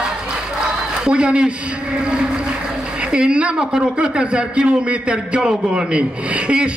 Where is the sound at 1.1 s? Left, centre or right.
Centre.